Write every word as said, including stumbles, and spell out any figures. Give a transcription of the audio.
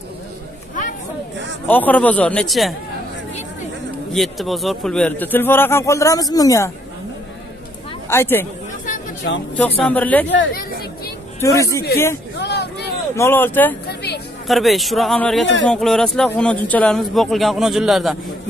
Oxiri bozor necha? Yetti bozor pul beribdi. Telefon raqam qoldiramizmi bunga? Ayting. to'qson birlik to'rt yuz ikki nol olti qirq besh. Shu raqamlarga telefon qilaverasizlar. G'unojinchalarimiz boqilgan g'unojinlardan.